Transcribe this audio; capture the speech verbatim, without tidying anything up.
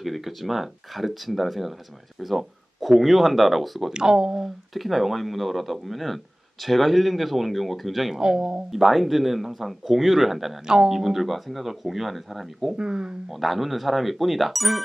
되게 느꼈지만 가르친다는 생각을 하지 말자. 그래서 공유한다라고 쓰거든요. 어. 특히나 영화 인문학을 하다 보면은 제가 힐링돼서 오는 경우가 굉장히 많아요. 어. 이 마인드는 항상 공유를 한다는 어. 이분들과 생각을 공유하는 사람이고 음. 어, 나누는 사람일 뿐이다. 음.